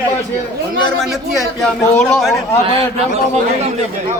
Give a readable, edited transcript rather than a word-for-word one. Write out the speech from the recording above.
ભંગારમાં નથી આપ્યા અમે. ઓલો આ ભાઈ ટેમ્પામાં કઈ રીતે?